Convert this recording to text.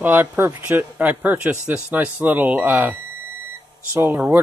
Well, I purchased this nice little solar